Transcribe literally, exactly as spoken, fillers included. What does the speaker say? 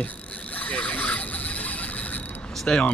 Okay, hang on. Stay on.